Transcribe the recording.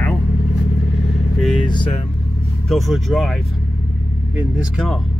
Now is go for a drive in this car.